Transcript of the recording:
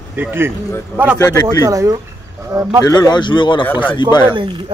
Decline. Mister Decline. Lelo na jouer rôle ya Francis Dibaya.